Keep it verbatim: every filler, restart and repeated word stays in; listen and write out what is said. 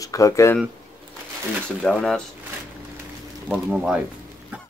Cooking, eating some donuts. Living the life.